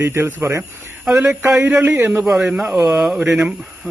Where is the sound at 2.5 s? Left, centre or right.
Centre.